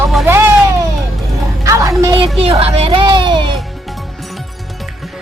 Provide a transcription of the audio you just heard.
রে, আমার মেয়ের কি হবে রে?